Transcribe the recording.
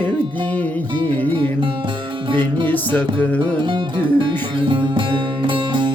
Sevdiğim, beni sakın düşünme.